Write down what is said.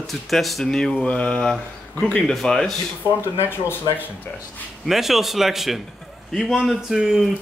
To test the new cooking device. He performed a natural selection test. Natural selection. He wanted to